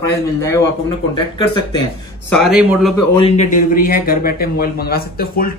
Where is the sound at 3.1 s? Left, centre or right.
Centre.